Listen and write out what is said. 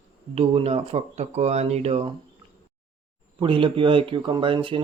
2, फक्त क आणि ड. पुढील PYQ combine.